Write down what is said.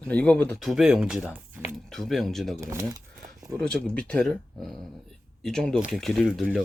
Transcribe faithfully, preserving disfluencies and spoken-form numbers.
이거보다 두 배 용지다. 음, 두 배 용지다 그러면 프로젝트 밑에를 어, 이 정도 이렇게 길이를 늘려.